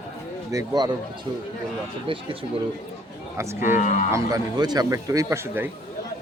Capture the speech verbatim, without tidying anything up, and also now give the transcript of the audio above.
দেখবো আরো কিছু গরু আছে, বেশ কিছু গরু আজকে আমদানি হয়েছে। আমরা একটু এই পাশে যাই।